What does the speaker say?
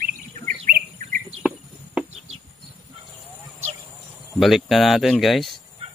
Balik na natin guys.